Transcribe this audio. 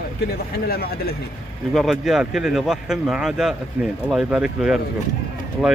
كل يضحي لا ما عدا الاثنين. يقول الرجال كل يضحي ما عدا اثنين. الله يبارك له ويرزقه. الله.